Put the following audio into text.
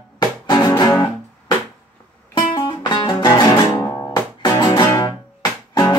(no speech)